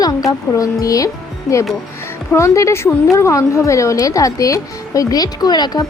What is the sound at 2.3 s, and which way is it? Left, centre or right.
A woman's voice, left.